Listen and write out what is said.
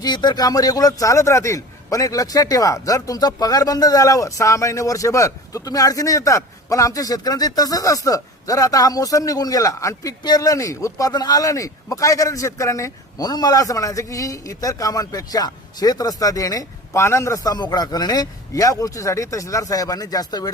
इतर कामं रेग्युलर चालत राहतील. पण एक लक्षात ठेवा, जर तुमचा पगार बंद झाला 6 महिने, वर्षभर, तर तुम्ही अडचणी येतात. पण आमच्या शेतकऱ्यांचं तसंच असतं. जर आता हा मोसम निघून गेला आणि पीक पेरलं नाही, उत्पादन आलं नाही, मग काय करायचं शेतकऱ्यांनी? म्हणून मला असं म्हणायचं की इतर कामांपेक्षा शेत रस्ता देणे, पानंद रस्ता मोकळा करणे या गोष्टीसाठी तहसीलदार साहेबांनी जास्त वेळ.